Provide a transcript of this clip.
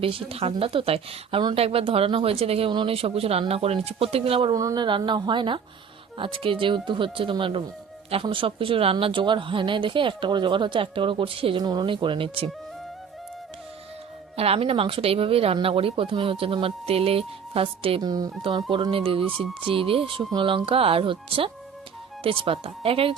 বেশি ঠান্ডা তো তাই। আর উনুনটা একবার ধরানো হয়েছে দেখে উনুনেই সব কিছু রান্না করে নিচ্ছি। প্রত্যেকদিন আবার উনুনে রান্না হয় না, আজকে যেহেতু হচ্ছে তোমার এখনও সব কিছু রান্নার জোগাড় হয় নাই দেখে একটা করে জোগাড় হচ্ছে, একটা করে করছি, সেই জন্য উনুনেই করে নিচ্ছি। আর আমি না মাংসটা এইভাবেই রান্না করি। প্রথমে হচ্ছে তোমার তেলে ফার্স্টে তোমার ফোড়নে দিয়ে দিয়েছি জিরে, শুকনো লঙ্কা আর হচ্ছে তেজপাতা। এক এক।